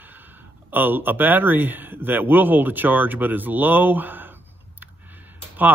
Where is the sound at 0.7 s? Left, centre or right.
Centre.